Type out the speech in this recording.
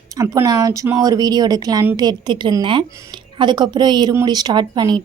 அப்போ நான் சும்மா ஒரு வீடியோ எடுக்கலான்ட்டு எடுத்துகிட்டு இருந்தேன். அதுக்கப்புறம் இருமுடி ஸ்டார்ட் பண்ணிட்டோம்.